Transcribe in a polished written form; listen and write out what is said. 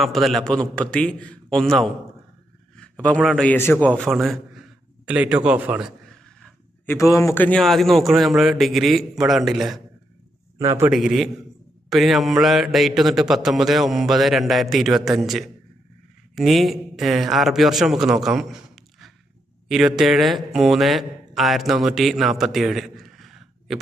40അല്ല, അപ്പോൾ 31 ആവും. അപ്പോൾ നമ്മൾ കണ്ടോ, AC ഒക്കെ ഓഫാണ്, ലൈറ്റൊക്കെ ഓഫാണ്. ഇപ്പോൾ നമുക്ക് ഇനി ആദ്യം നോക്കണത് നമ്മൾ ഡിഗ്രി ഇവിടെ കണ്ടില്ലേ, 40 ഡിഗ്രി. പിന്നെ നമ്മളെ ഡേറ്റ് വന്നിട്ട് 19/9/2025. ഇനി അറബി വർഷം നമുക്ക് നോക്കാം, 27/3/1447.